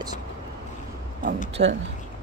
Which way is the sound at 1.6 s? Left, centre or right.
Right.